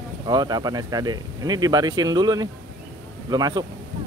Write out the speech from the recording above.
Oh, tahapan SKD. Ini dibarisin dulu nih. Belum masuk.